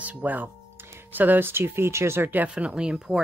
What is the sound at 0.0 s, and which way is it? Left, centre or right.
Speech, right.